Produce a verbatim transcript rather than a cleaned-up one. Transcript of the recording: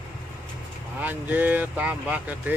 Banjir tambah gede.